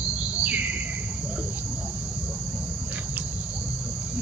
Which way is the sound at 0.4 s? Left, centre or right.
Right.